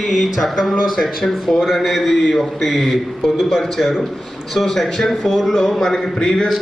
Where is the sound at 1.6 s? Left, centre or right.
Centre.